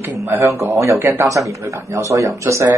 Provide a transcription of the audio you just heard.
經唔喺香港，又驚擔心連女朋友，所以又唔出聲。